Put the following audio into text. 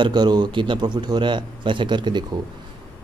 करो कितना प्रॉफिट हो रहा है, वैसे करके देखो।